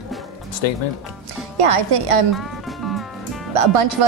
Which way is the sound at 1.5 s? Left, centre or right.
Right.